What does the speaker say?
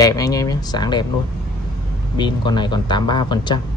Đẹp anh em nhé, sáng đẹp luôn. Pin con này còn 83%.